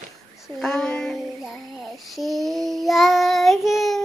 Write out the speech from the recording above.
Bye.